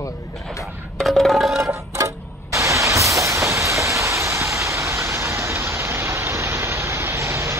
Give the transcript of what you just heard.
Bye.